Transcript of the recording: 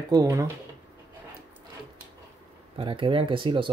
Uno para que vean que sí los